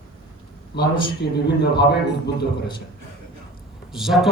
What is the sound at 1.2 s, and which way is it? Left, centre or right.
Speech, left.